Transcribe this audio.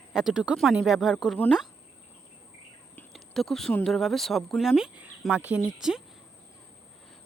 এতটুকু পানি ব্যবহার করব না। তো খুব সুন্দরভাবে সবগুলো আমি মাখিয়ে নিচ্ছি।